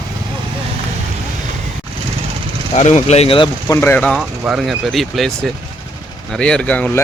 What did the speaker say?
பாருங்க மக்களே, இங்கே தான் புக் பண்ணுற இடம். பாருங்க, பெரிய பிளேஸு, நிறைய இருக்காங்க உள்ள.